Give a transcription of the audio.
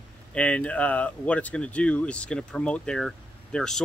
And what it's going to do is it's going to promote their